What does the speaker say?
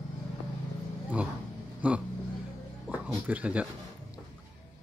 Oh, hampir saja.